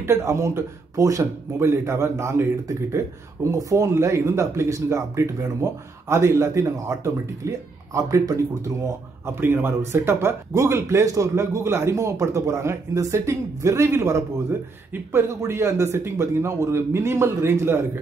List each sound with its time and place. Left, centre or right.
0.0 s speech: right
3.4 s speech: right
9.2 s speech: right